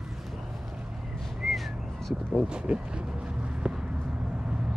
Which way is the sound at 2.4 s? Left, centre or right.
Right.